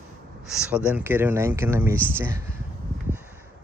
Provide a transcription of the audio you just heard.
Сходинки рівненькі на місці.